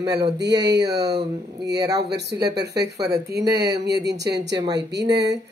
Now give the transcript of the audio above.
Melodiei erau versurile "Perfect fără tine, îmi e din ce în ce mai bine".